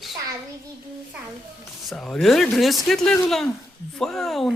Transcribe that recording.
सावी दीदी, सावी. अरे, ड्रेस घेतलाय तुला, वाव.